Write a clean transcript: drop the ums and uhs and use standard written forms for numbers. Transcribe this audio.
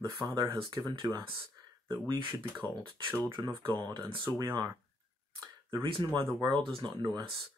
the Father has given to us that we should be called children of God, and so we are. The reason why the world does not know us